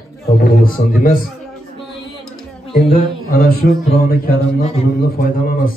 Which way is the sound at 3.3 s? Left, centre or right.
Left.